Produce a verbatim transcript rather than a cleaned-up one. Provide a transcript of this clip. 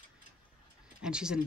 And she's in